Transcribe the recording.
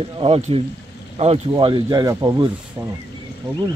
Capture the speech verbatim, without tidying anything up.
Alții, alții oale de alea pe vârf, pe vârf.